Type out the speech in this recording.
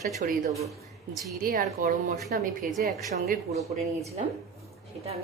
ছড়িয়ে দেবো। জিরে আর গরম মশলা আমি ভেজে একসঙ্গে গুঁড়ো করে নিয়েছিলাম, সেটা আমি।